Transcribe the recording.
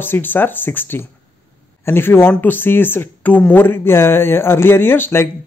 Seats are 60. And if you want to see two more earlier years like